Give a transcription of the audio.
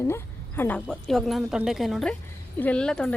ಹಣ್ಣಾಗ್ಬೋದು. ಇವಾಗ ನಾನು ತೊಂಡೆಕಾಯಿ ನೋಡಿರಿ, ಇಲ್ಲೆಲ್ಲ ತೊಂಡೆ.